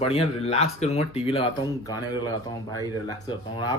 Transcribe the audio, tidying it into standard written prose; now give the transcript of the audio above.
बढ़िया रिलैक्स करूंगा, टीवी लगाता हूँ, गाने वगैरह लगाता हूँ भाई, रिलैक्स करता हूँ। और आप।